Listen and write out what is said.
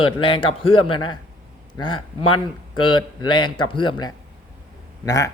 ดแรงกระเพื่อมแล้วนะ มันเกิดแรงกระเพื่อมแล้ว นะฮะ